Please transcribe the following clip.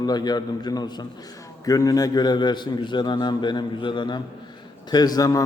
Allah yardımcın olsun. Gönlüne göre versin güzel anam benim güzel anam. Tez zaman.